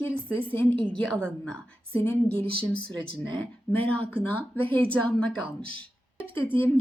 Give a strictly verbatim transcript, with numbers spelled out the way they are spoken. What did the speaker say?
Gerisi senin ilgi alanına, senin gelişim sürecine, merakına ve heyecanına kalmış. Hep dediğim